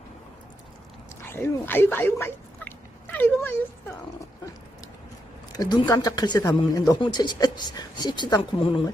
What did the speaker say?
아이고, 아이고, 아이고, 맛있어. 아이고, 맛있어. 눈 깜짝할 새 다 먹네. 너무 씹지도 않고 먹는 거야.